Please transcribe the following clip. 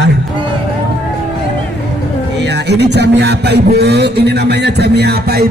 Iya, ini jamnya apa Ibu? Ini namanya jamnya apa Ibu?